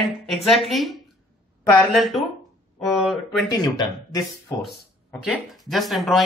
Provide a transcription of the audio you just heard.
And exactly parallel to 20 Newton, this force. Okay, just I'm drawing.